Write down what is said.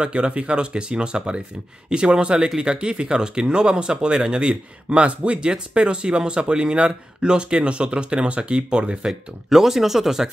Que ahora fijaros que sí nos aparecen. Y si volvemos a darle clic aquí, fijaros que no vamos a poder añadir más widgets, pero sí vamos a poder eliminar los que nosotros tenemos aquí por defecto. Luego, si nosotros